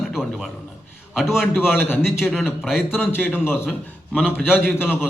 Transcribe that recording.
అటువంటి వాళ్ళు ఉన్నారు. అటువంటి వాళ్ళకి అందించేటువంటి ప్రయత్నం చేయడం కోసం మనం ప్రజా జీవితంలో.